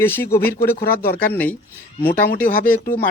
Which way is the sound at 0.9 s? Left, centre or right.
Left.